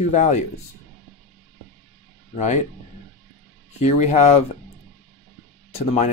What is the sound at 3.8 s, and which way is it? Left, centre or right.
Speech, left.